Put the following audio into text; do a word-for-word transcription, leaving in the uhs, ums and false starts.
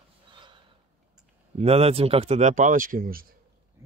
Надо этим как-то, да, палочкой, может?